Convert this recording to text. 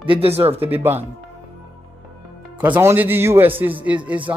They deserve to be banned. Because only the U.S. is